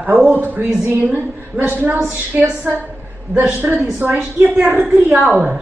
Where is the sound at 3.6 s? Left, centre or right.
Right.